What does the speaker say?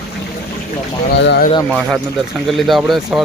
મહારાજ આવેલા, મહારાજના દર્શન કરી લીધા આપણે સવાર.